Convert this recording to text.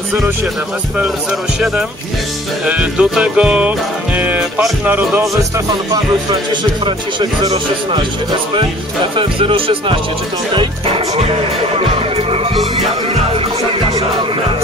07, SPL 07, do tego Park Narodowy Stefan Paweł Franciszek Franciszek 016, SP FF 016, czy to ok?